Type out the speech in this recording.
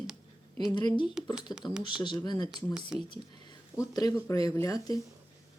Він радіє просто тому, що живе на цьому світі. От треба проявляти.